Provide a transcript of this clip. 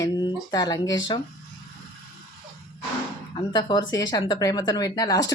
ఎంత లంగేశం, అంత ఫోర్స్ చేసి అంత ప్రేమతో పెట్టినా లాస్ట్.